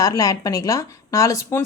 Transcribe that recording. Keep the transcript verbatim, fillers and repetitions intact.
ஜாரில் ஆட் பண்ணிக்கலாம். நாலு ஸ்பூன்.